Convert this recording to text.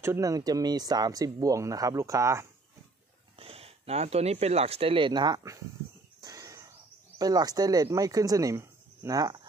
ชุดหนึ่งจะมี 30 บ่วงนะครับ ลูกค้า นะตัวนี้เป็นหลักสเตนเลสนะฮะ เป็นหลักสเตนเลสไม่ขึ้นสนิมนะฮะ